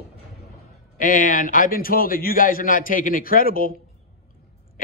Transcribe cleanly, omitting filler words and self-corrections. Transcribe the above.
And I've been told that you guys are not taking it credible.